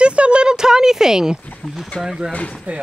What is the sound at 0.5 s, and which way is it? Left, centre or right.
Speech, centre.